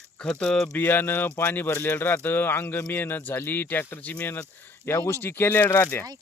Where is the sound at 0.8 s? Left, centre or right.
Left.